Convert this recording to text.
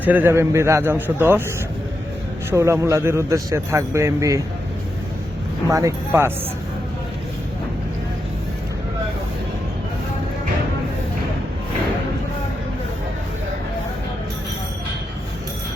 ছেড়ে যাবে এমবি রাজহংস 10। শৌলা মুলাদির উদ্দেশ্যে থাকবে এমবি মানিক 5।